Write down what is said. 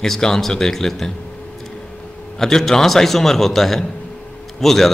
इसका आंसर देख लेते हैं। अब जो ट्रांस आइसोमर होता है वो ज़्यादा